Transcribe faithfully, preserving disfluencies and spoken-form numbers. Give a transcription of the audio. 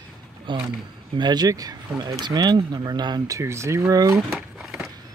Um, Magic from X-Men, number nine two zero.